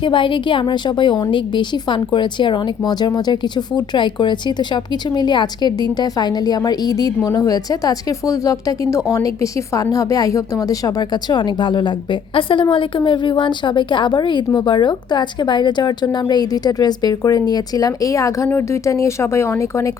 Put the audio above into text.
বাইরে গিয়ে আমরা সবাই অনেক বেশি ফান করেছি আর অনেক মজার মজার কিছু ফুড ট্রাই করেছি। তো সবকিছু মিলিয়ে আজকের দিনটায় ফাইনালি আমার ঈদ ঈদ মনে হয়েছে। তো আজকের ফুল ব্লগটা কিন্তু অনেক বেশি ফান হবে। I hope তোমাদের সবার কাছে অনেক ভালো লাগবে। আসসালামু আলাইকুম এভরিওয়ান, সবাইকে আবারও ঈদ মোবারক। তো আজকে বাইরে যাওয়ার জন্য আমরা এই দুইটা ড্রেস বের করে নিয়েছিলাম। এই আঘানোর দুইটা নিয়ে সবাই অনেক অনেক